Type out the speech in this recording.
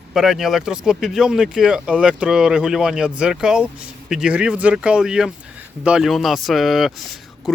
Передні електросклопідйомники, електрорегулювання дзеркал, підігрів дзеркал є. Далі у нас.